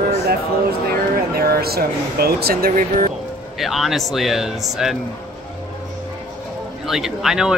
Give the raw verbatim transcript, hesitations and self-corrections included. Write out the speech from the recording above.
That flows there, and there are some boats in the river. It honestly is, and like I know.